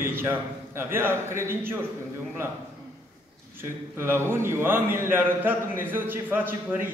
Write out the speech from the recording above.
Aici avea credincioși unde umbla. Și la unii oameni le-a arătat Dumnezeu ce face părintele.